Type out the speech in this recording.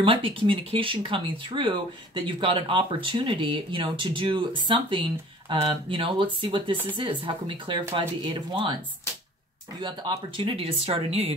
Might be communication coming through that you've got an opportunity, you know, to do something. You know, let's see what this is. How can we clarify the Eight of Wands? You have the opportunity to start anew. You